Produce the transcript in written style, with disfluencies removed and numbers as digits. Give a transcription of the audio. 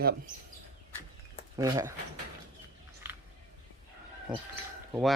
ครับ นี่ฮะ ผมว่า